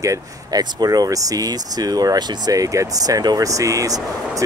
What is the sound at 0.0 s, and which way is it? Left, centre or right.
Speech, right.